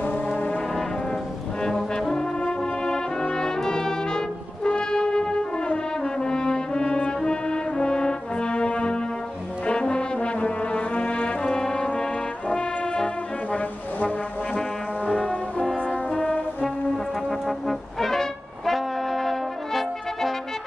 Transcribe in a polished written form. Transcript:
(no speech)